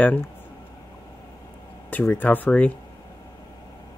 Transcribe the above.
Again to recovery.